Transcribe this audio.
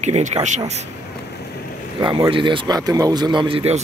Que vende cachaça. Pelo amor de Deus, como a turma usa o nome de Deus.